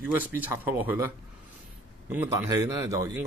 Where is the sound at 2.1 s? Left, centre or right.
Centre.